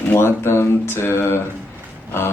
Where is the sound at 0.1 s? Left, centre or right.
Left.